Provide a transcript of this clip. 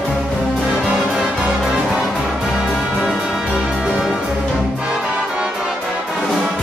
(no speech)